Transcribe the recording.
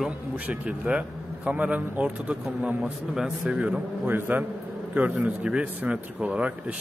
Bu şekilde. Kameranın ortada konumlanmasını ben seviyorum. O yüzden gördüğünüz gibi simetrik olarak eşit.